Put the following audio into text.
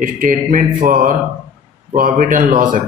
Statement for profit and loss.